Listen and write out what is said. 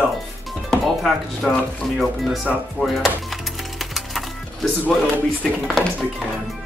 All packaged up. Let me open this up for you. This is what it will be sticking into the can.